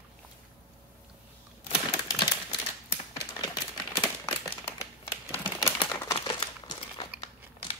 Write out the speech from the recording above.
(no speech)